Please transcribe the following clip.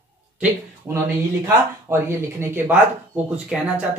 ठीक, उन्होंने ये लिखा और ये लिखने के बाद वो कुछ कहना चाहते।